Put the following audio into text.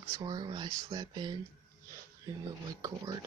When I slept in. Let me move my cord.